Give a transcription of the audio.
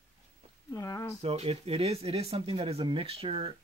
Wow. So it is something that is a mixture.